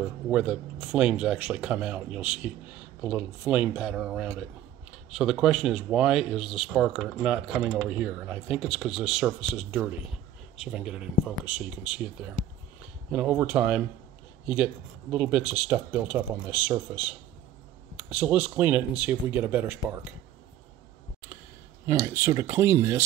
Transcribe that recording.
Where the flames actually come out, and you'll see the little flame pattern around it. So the question is, why is the sparker not coming over here? And I think it's because this surface is dirty. See if I can get it in focus so you can see it there. You know, over time, you get little bits of stuff built up on this surface. So let's clean it and see if we get a better spark. All right, so to clean this,